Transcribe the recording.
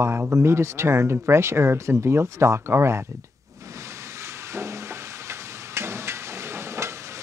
While the meat is turned and fresh herbs and veal stock are added.